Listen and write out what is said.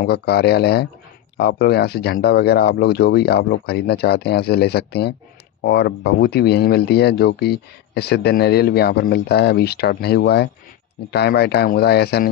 का कार्यालय है। आप लोग यहाँ से झंडा वगैरह आप लोग जो भी आप लोग खरीदना चाहते हैं यहाँ से ले सकते हैं। और भभूति भी यहीं मिलती है, जो कि सिद्ध नारियल भी यहाँ पर मिलता है। अभी स्टार्ट नहीं हुआ है, time by time होता है, ऐसा नहीं।